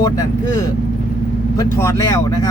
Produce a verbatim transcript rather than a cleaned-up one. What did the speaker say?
สต์นั่นคือ เพิ่นถอดแล้วนะครับ